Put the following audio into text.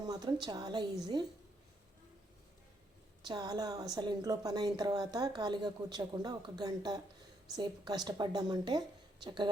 మాత్రం చాలా ఈజీ. చాలా అసలు ఇంట్లో పని అయిన తర్వాత ఖాళీగా కూర్చోకుండా ఒక గంట సేపు కష్టపడ్డామంటే చక్కగా.